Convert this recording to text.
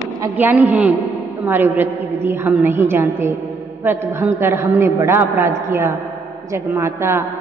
अज्ञानी हैं, तुम्हारे व्रत की विधि हम नहीं जानते। व्रत भंग कर हमने बड़ा अपराध किया। जगमाता।